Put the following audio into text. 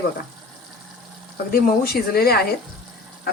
बघा, अगदी मऊ शिजलेले आहेत.